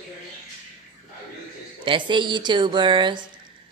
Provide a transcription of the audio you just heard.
That's it, YouTubers.